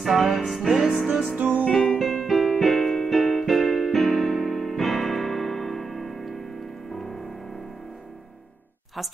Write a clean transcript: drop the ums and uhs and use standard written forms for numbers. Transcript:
Als nächstes du. Hast